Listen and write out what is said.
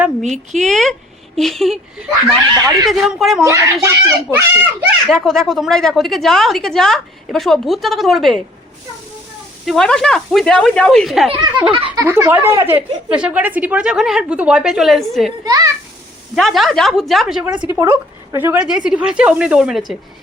মেখে বাড়িতে যেরকম করে মামার বাড়ি এসে সেরকম করছে। দেখো দেখো, তোমরাই দেখো, ওদিকে যা, ওদিকে যা। এবার সব ভূতটা তোকে ধরবে। তুই ভয় পাস না? ওই দেখ, ওই দেখ, ওই দেখ, ভূতু ভয় পেয়ে গেছে। প্রেশার কুকারে সিটি পড়েছে ওখানে, আর ভূতু ভয় পেয়ে চলে এসেছে। যা যা যা ভূত যা, প্রেশার কুকারে সিটি পড়ুক। প্রেশার কুকারে যেই সিটি পড়েছে অমনি দৌড় মেরেছে।